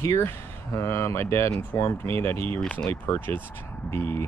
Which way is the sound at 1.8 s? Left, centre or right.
Left.